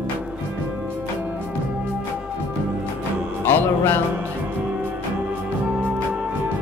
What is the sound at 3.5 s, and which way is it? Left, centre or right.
Music, left.